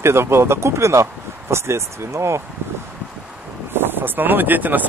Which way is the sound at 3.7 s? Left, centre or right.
Right.